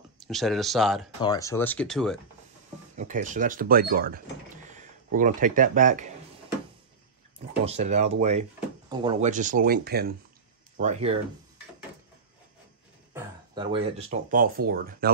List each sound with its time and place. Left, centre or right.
0.3 s speech: centre
3.0 s speech: right
7.3 s speech: centre
13.1 s speech: centre